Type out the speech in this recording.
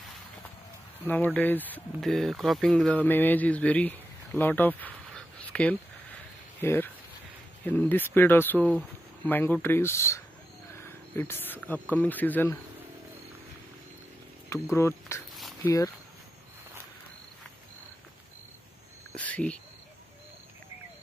Nowadays the cropping the maize is very lot of scale here. In this field also mango trees, it's upcoming season to growth here. See.